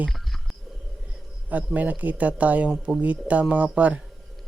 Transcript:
At may nakita tayong pugita mga par.